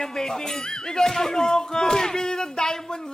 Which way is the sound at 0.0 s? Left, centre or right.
Centre.